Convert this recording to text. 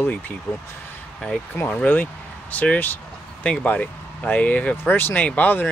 Bully people. Like, come on, really? Serious? Think about it. Like, if a person ain't bothering